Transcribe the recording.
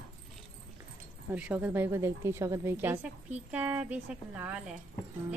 और शौकत भाई को देखती हूँ, शौकत भाई क्या बेशक फीका है, बेशक लाल है। हाँ।